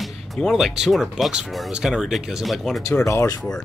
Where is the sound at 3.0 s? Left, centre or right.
Left.